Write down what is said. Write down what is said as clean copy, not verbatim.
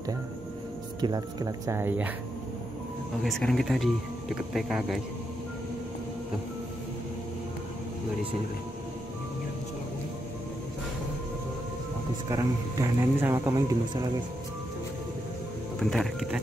Ada sekilat-sekilat cahaya. Oke, sekarang kita di deket TK guys. Tuh. Tuh di sini tuh. Oke, sekarang Danan sama Komeng di musola guys. Bentar, kita